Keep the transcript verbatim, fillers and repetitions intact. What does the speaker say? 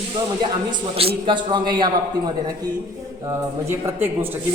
इतकं म्हणजे आम्ही स्वतः, मी इतका स्ट्रॉंग आहे या बाबतीमध्ये ना की अं, म्हणजे प्रत्येक गोष्ट की.